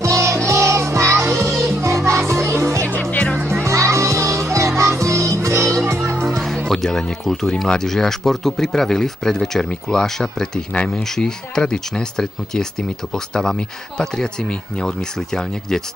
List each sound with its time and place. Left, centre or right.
0.0 s music: right
3.0 s music: left
3.5 s music: right
5.9 s music: right
6.3 s music: centre
6.7 s speech: centre